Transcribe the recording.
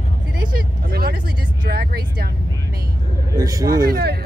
See, they should honestly just drag race down Main. They should.